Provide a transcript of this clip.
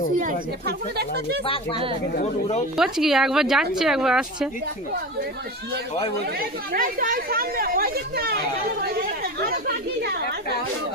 করছি কি, একবার যাচ্ছে একবার আসছে।